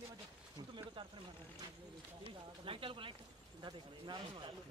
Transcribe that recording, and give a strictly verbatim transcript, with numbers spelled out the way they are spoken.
तो मेरे को चार फ्रेम मारना है। लाइट चालू कर, लाइट दादा एक मिनट, मैं आराम से मारूंगा।